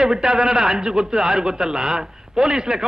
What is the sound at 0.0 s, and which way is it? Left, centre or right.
A man's voice, right.